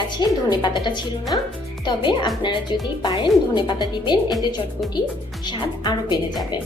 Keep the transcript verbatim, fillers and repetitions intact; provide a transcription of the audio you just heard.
কাছে ধনে পাতাটা ছিল না, তবে আপনারা যদি পারেন ধনে পাতা দিবেন, এতে চটপটি স্বাদ আরও বেড়ে যাবে।